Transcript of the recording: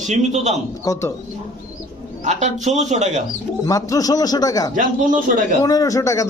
সীমিত দাম। কত? 8 8 1600 টাকা। মাত্র 1600 টাকা। যান 1500 টাকা। 1500 টাকা।